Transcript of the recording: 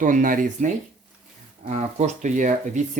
Нарізний. Коштує 8.